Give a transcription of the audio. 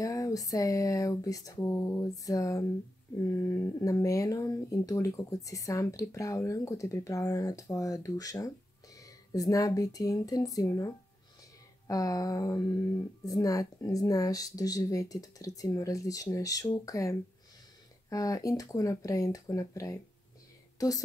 Vse je v bistvu z namenom in toliko, kot si sam pripravljen, kot je pripravljena tvoja duša. Zna biti intenzivno. Znaš doživeti tudi recimo različne šoke in tako naprej in tako naprej. To so.